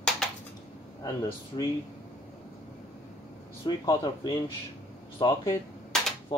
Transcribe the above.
And the 3/4 inch socket.